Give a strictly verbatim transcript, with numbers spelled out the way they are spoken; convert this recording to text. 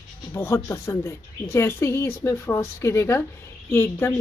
बहुत पसंद है। जैसे ही इसमें फ्रॉस्ट गिरेगा ये एकदम।